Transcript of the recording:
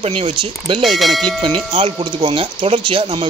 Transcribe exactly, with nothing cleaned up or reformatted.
பண்ணி வச்சு பெல் ஐக்கானை கிளிக் பண்ணி ஆல் கொடுத்துக்கோங்க. தொடர்ச்சியாக நம்ம.